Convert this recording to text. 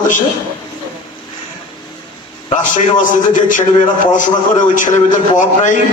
বাংলাদেশে? রাজশাহী ইউনিভার্সিটিতে যে ছেলেমেয়েরা পড়াশোনা করে ওই ছেলে মেয়েদের প্রভাব নাই।